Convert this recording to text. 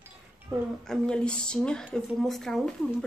Com a minha listinha, eu vou mostrar um por um.